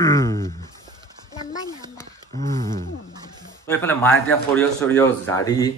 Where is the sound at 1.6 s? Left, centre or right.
Centre.